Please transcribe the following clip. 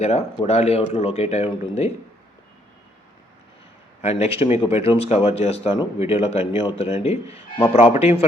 దగ్గర హుడా లేఅవుట్లో లొకేట్ అయి ఉంటుంది. అండ్ నెక్స్ట్ మీకు బెడ్రూమ్స్ కవర్ చేస్తాను. వీడియోలో కంటిన్యూ అవుతుందండి. మా ప్రాపర్టీ.